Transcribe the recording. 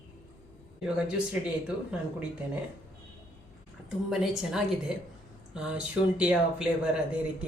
ಇವಾಗ juice ready ಆಯಿತು, ನಾನು ಕುಡಿತೇನೆ. ತುಂಬಾ ಚೆನ್ನಾಗಿದೆ. ಶುಂಠಿಯ ಫ್ಲೇವರ್, ಅದೇ ರೀತಿ.